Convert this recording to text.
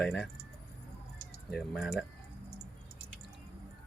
นะ เริ่มมาแล้ว